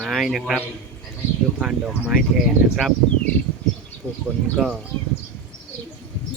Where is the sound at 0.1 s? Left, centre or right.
Centre.